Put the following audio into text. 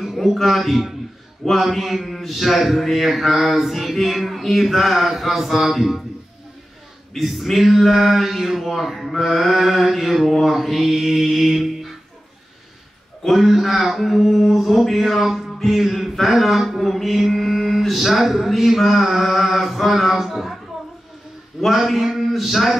العقد ومن شر حاسد إذا حسد. بسم الله الرحمن الرحيم. قل أعوذ برب الفلق من شر ما خلق ومن شر.